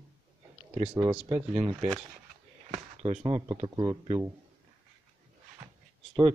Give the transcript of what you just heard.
325 1.5. То есть, ну, вот по такую вот пилу. Стоит.